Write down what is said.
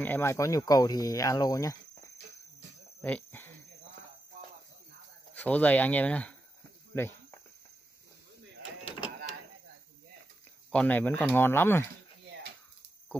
Em ai có nhu cầu thì alo nhé. Đấy. Số dây anh em nhé. Đây. Con này vẫn còn ngon lắm này.